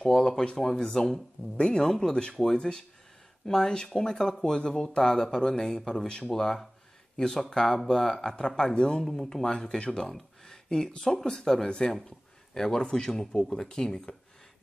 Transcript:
Escola pode ter uma visão bem ampla das coisas, mas como é aquela coisa voltada para o Enem, para o vestibular, isso acaba atrapalhando muito mais do que ajudando. E só para citar um exemplo, agora fugindo um pouco da química,